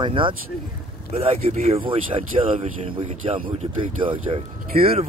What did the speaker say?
I not see? But I could be your voice on television and we could tell them who the big dogs are. Beautiful.